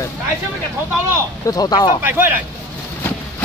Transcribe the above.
来，这边给头刀咯，这头刀啊， 300块来。